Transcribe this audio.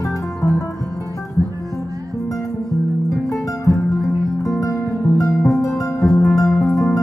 (no speech)